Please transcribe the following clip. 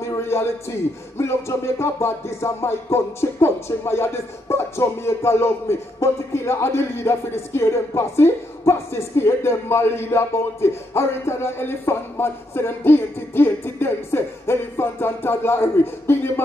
Me reality. Me love Jamaica, but this is my country, country, my this, but Jamaica love me. But the killer are the leader for the scare them posse. Posse scare them my leader bounty. I return an elephant man, say them dainty, dainty, them say elephant and toddler hurry. Beenie.